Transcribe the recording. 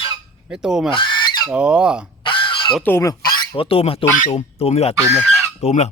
ไม่ตูมอ่ะอ๋อ โหตูมเลยโหตูมอ่ะตูมตูมตูมดีกว่าตูมเลยตูมเลย